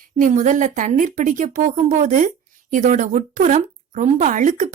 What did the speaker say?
நீ முதல்ல தண்ணீர் பிடிக்க போகும்போது இதோட உட்புறம் ரொம்ப அழுக்கு.